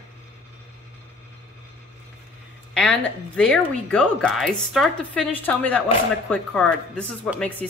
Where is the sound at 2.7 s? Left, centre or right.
Centre.